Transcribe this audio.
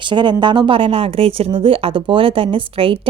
പ്രേക്ഷകർ എന്താണോ പറയാൻ ആഗ്രഹിച്ചിരുന്നത് അതുപോലെ തന്നെ സ്ട്രെയിറ്റ്.